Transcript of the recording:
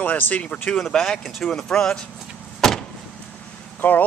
Has seating for two in the back and two in the front. Car